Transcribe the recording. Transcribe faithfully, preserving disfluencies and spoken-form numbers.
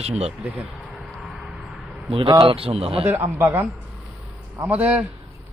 সুন্দর। দেখেন মুরগিটার কালারটা সুন্দর। আমাদের আম বাগান, আমাদের।